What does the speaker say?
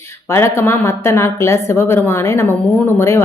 வழக்கமாக மற்ற நாட்களில் சிவபெருமானை நம்ம 3 முறை.